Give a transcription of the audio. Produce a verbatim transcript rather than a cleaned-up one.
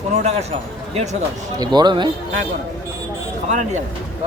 পনেরো টাকা শো, দেড়শো দশ। এই গরমে? হ্যাঁ, গরম খাবার নিয়ে যাবে।